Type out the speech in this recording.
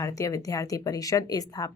ભારતીય વિદ્યાર્થી પરિષદ એ સ્થાપના.